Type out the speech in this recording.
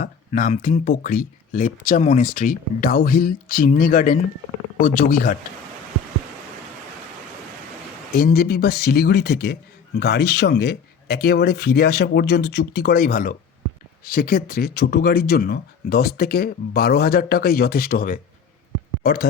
Namthing Pokhri, Lepcha monastery, Dowhill chimney garden ও Jogighat. NJP বা শিলিগুড়ি থেকে গাড়ির সঙ্গে একেবারে ফিরে আসা পর্যন্ত চুক্তি করাই ভালো। সেক্ষেত্রে ছোটো গাড়ির জন্য 10 থেকে 12 হাজার টাকাই যথেষ্ট হবে। অর্থাৎ।